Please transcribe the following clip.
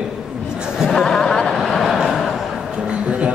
Can bring